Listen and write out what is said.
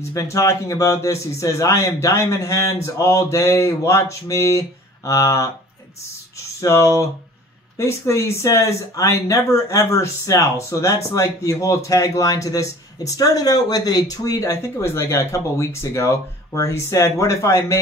He's been talking about this. He says, I am Diamond Handz all day. Watch me. So basically he says, I never ever sell. So that's like the whole tagline to this. It started out with a tweet, I think it was like a couple weeks ago, where he said, what if I